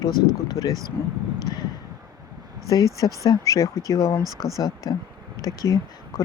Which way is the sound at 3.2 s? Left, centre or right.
Left.